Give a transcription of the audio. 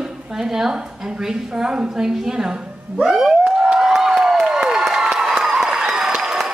By Adele, and Braden Farrar will be playing piano.